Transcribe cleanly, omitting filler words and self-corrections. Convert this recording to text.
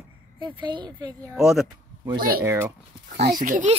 The paint video. Oh, where's that arrow? Can you see that?